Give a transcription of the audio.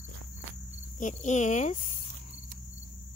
It is.